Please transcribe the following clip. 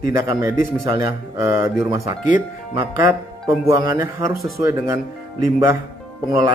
Tindakan medis misalnya di rumah sakit, maka pembuangannya harus sesuai dengan limbah pengelolaan.